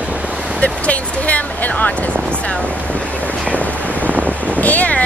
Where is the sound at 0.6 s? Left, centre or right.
Left.